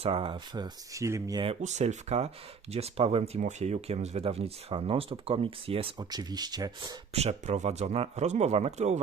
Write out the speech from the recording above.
W filmie U Sylwka, gdzie z Pawłem Timofiejukiem z wydawnictwa Nonstop Comics jest oczywiście przeprowadzona rozmowa, na którą